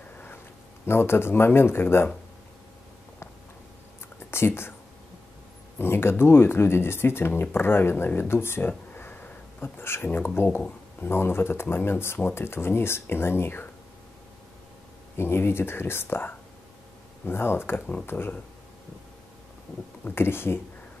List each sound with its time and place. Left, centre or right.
0.8 s speech: left
4.3 s speech: left
5.8 s speech: left
15.1 s speech: left
17.3 s speech: left
20.1 s speech: left